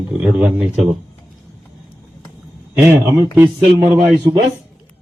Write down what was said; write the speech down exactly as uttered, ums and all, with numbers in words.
રડવાનું નહીં, ચલો. હે, અમે સ્પેશિયલ મળવા આવીશું બસ.